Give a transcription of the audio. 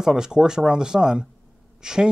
On its course around the sun.